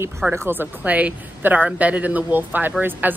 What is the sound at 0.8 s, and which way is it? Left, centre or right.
A woman's voice, right.